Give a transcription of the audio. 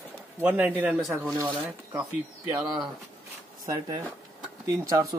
199 में शायद होने वाला है। काफ़ी प्यारा सेट है, 300-400।